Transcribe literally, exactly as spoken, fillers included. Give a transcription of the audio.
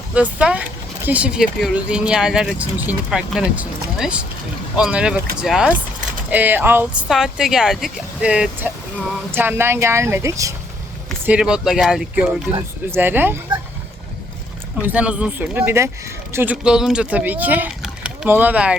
Atlas'a keşif yapıyoruz. Yeni yerler açılmış, yeni parklar açılmış. Onlara bakacağız. E, altı saatte geldik. E, te- m, Tem'den gelmedik. Biz feribotla geldik gördüğünüz üzere. O yüzden uzun sürdü. Bir de çocuklu olunca tabii ki mola verdik.